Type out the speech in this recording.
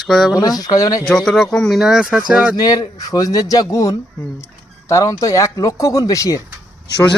করা যাবে না। শেষ করা যাবে না। যত রকম মিনারেলস আছে। সজনের যা গুণ, তার অন্তত 1 লক্ষ গুণ বেশি এর। সজনে।